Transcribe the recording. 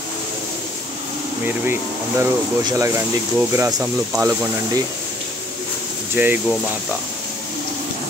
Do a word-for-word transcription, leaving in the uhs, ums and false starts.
మీరు అందరూ గోశాలకు రండి, గోగ్రాసంలో పాల్గొనండి. జై గోమాత.